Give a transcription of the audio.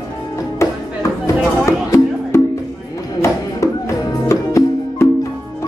Sunday morning?